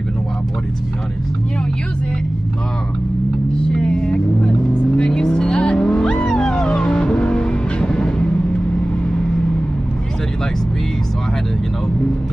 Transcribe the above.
Even know why I bought it, to be honest. You don't use it? Nah. Shit, I could put some good use to that. Woo! You said you like speed, so I had to, you know.